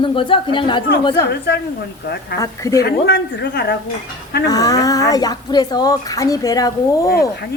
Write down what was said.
거죠? 그냥 놔두는 거죠? 삶은 거니까 다 아, 그대로? 간만 들어가라고 하는 거예요. 아, 간. 약불에서 간이 배라고. 네, 간이.